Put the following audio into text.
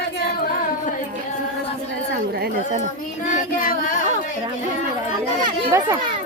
सांगू राहिले, चला बसा.